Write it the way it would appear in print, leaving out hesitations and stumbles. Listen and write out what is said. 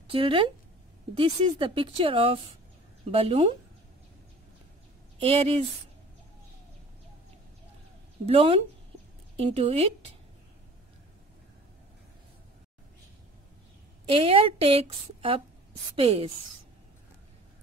Children, this is the picture of balloon. Air is blown into it. Air takes up space.